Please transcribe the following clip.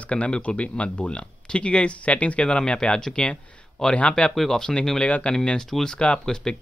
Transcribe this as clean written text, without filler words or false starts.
करना बिल्कुल भी मत भूलना। ठीक है गाइस, सेटिंग्स के अंदर हम यहाँ पे आ चुके हैं और यहाँ पे आपको एक ऑप्शन देखने को मिलेगा कन्वीनियंस टूल्स का, आपको इस पर।